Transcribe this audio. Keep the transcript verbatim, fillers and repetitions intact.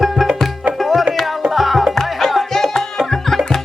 ওরে আল্লাহ, হায় হায়।